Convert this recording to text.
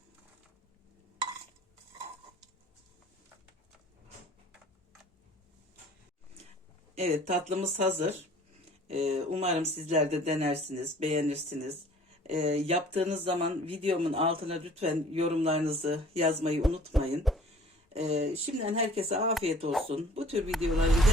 Evet, tatlımız hazır. Umarım sizler de denersiniz, beğenirsiniz. Yaptığınız zaman videomun altına lütfen yorumlarınızı yazmayı unutmayın. Şimdiden herkese afiyet olsun. Bu tür videoların